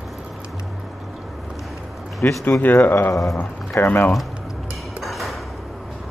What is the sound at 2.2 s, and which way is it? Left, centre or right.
Speech, left.